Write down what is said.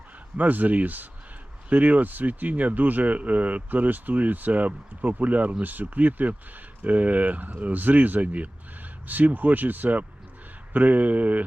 На зріз. В період цвітіння дуже користуються популярністю квіти зрізані. Всім хочеться при.